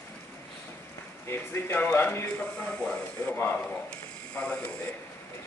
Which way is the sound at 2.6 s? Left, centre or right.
Centre.